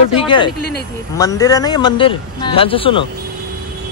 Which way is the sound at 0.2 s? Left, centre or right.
Centre.